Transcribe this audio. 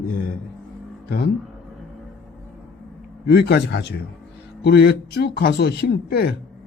예, 일단 여기까지 가줘요. 그리고 얘 쭉 가서 힘 빼.